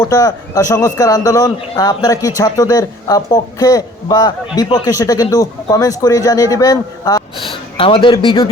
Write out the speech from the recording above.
কোটা সংস্কার আন্দোলন, আপনারা কি ছাত্রদের পক্ষে বা বিপক্ষে সেটা কিন্তু কমেন্টস করে জানিয়ে দিবেন। আমাদের ভিডিওটি।